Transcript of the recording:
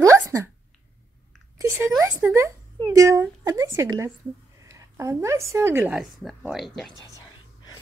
Согласна? Ты согласна, да? Да, она согласна. Она согласна. Ой, ой, ой.